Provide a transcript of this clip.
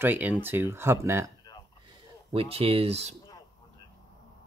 Straight into HubNet, which is